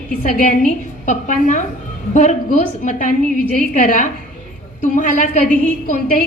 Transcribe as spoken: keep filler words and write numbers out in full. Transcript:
की सगळ्यांनी पप्पांना भरघोस मतांनी विजयी करा. तुम्हाला कधीही कोणत्याही.